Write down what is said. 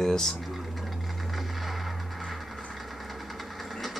This.